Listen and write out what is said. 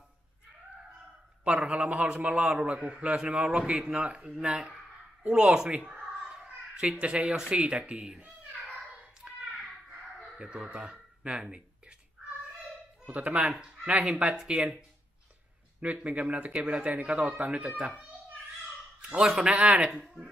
Parhaalla mahdollisimman laadulla, kun löysi nämä lokit nää ulos, niin sitten se ei ole siitä kiinni. Ja näin nikkeesti. Mutta tämän näihin pätkien, nyt minkä minä tekee vielä tein, niin katsotaan nyt, että olisiko ne äänet.